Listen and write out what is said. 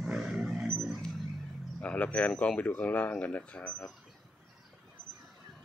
เราแพนกล้องไปดูข้างล่างกันนะครับ